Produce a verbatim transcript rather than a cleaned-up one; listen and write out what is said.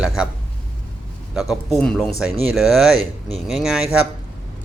แหละครับ แล้วก็ปุ้มลงใส่นี่เลย นี่ง่าย ๆครับ